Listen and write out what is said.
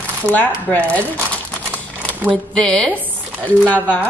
Flatbread with this lavash.